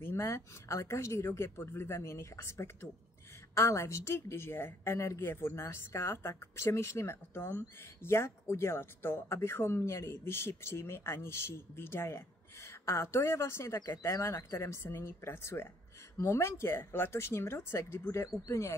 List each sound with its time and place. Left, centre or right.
0.0 s a woman's voice: left